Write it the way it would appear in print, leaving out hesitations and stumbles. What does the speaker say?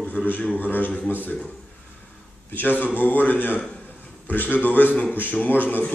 Гаражів у гаражних масивах. Під час обговорення прийшли до висновку, що можна.